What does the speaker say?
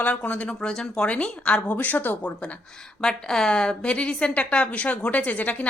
বলার কোনোদিনও প্রয়োজন পড়েনি আর ভবিষ্যতেও পড়বে না। But very recent একটা বিষয় ঘটেছে যেটা কিনা।